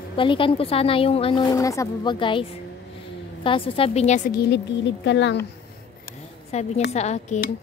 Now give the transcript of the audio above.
Balikan ko sana yung ano, yung nasa baba, guys. Kaso sabi niya sa gilid-gilid ka lang. Sabi niya sa akin.